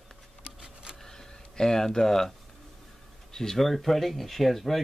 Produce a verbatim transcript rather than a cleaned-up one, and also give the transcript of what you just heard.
And uh, she's very pretty, and she has very